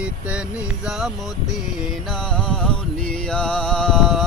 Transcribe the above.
Nizamuddin Auliya.